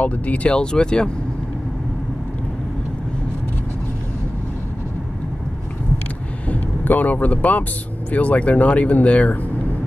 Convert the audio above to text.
All the details with you. Going over the bumps, feels like they're not even there.